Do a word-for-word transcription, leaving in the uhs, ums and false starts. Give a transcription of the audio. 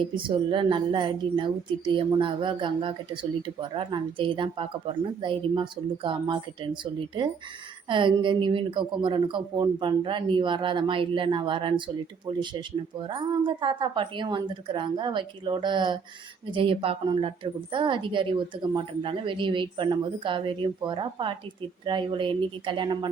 எபிசோடில் நல்லா அடி நவுத்திட்டு யமுனாவை கங்கா கிட்ட சொல்லிட்டு போகிறா, நான் விஜய் தான் பார்க்க போகிறேன்னு தைரியமாக சொல்லுக்கா அம்மா கிட்டேன்னு சொல்லிட்டு. இங்கே நிவினுக்கும் குமரனுக்கும் ஃபோன் பண்ணுறா, நீ வராதம்மா, இல்லை நான் வரேன்னு சொல்லிட்டு போலீஸ் ஸ்டேஷனுக்கு போகிறான். அங்கே தாத்தா பாட்டியும் வந்திருக்கிறாங்க. வக்கீலோட விஜயை பார்க்கணுன்னு லெட்ரு கொடுத்தா அதிகாரி ஒத்துக்க மாட்டேன்றாங்க. வெளியே வெயிட் பண்ணும்போது காவேரியும் போகிறா. பாட்டி திட்டுறா, இவளை என்றைக்கு கல்யாணம் பண்ண.